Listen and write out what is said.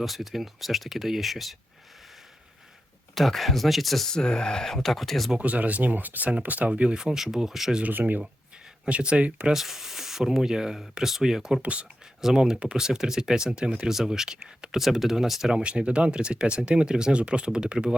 Досвід, він все ж таки дає щось. Так, значить, це отак от я збоку зараз зніму, спеціально поставив білий фон, щоб було хоч щось зрозуміло. Значить, цей прес формує, пресує корпус. Замовник попросив 35 см завишки. Тобто це буде 12-рамочний дадан, 35 см, знизу просто буде прибивати.